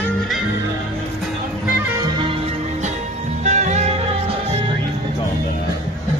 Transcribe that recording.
There's a street called